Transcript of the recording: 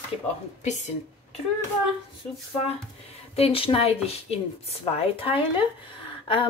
Ich gebe auch ein bisschen drüber. Super. Den schneide ich in zwei Teile.